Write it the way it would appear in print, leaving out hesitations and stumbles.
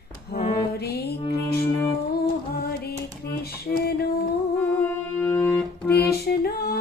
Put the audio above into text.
Hare Krishna Hare Krishna Krishna.